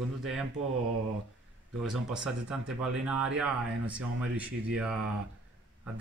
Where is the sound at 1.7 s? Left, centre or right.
Centre.